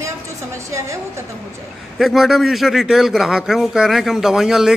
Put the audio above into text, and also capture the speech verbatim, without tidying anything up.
आप जो समस्या है वो खत्म हो जाएगी। एक मैडम, जैसे रिटेल ग्राहक हैं, वो कह रहे हैं कि हम दवाइयाँ ले।